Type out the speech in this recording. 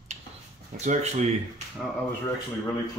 It's actually, I was actually really pleased.